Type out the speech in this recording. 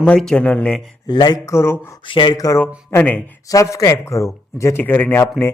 અમારી ચેનલને લાઈક કરો, શેર કરો અને સબસ્ક્રાઈબ કરો, જેથી કરીને આપને.